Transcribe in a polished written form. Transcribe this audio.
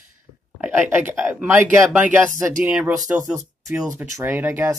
My guess is that Dean Ambrose still feels betrayed, I guess.